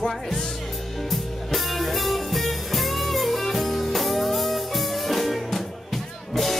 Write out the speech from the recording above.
Twice.